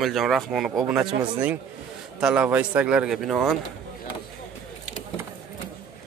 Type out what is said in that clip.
Komiljon Rahmonov obunachimizning talab va istaklariga binoan.